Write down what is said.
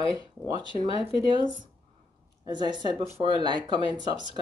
Watching my videos. As I said before, like, comment, subscribe.